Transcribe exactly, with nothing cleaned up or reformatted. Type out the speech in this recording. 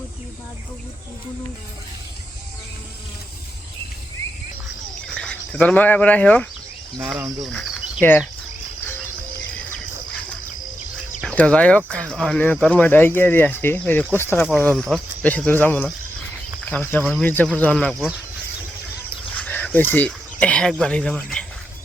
তোর মা আবার আহিও। না, আর আনতে না। কে? তো যাই হোক, মানে তোর মধ্যে এগিয়ে দিয়ে আসি ওই যে কোস্তারা পর্যন্ত, বেশি দূর যাবো না। কালকে আবার মির্জাপুর যাওয়ার লাগবো। কইছি একবারই যাবো। মানে।